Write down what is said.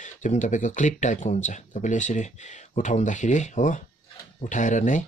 त्यो पनि तपाईँको क्लिप टाइपको हुन्छ। तपाईँले यसरी उठाउँदाखेरि हो, उठाएर नै।